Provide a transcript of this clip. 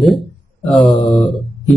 வந்து.